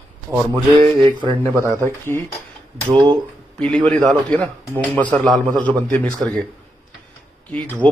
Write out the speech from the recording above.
और मुझे एक फ्रेंड ने बताया था कि जो पीली वाली दाल होती है ना, मूंग मसर लाल मसर जो बनती है मिक्स करके, कि वो।